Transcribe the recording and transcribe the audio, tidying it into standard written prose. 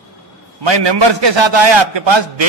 मैं नंबर्स के साथ आया आपके पास।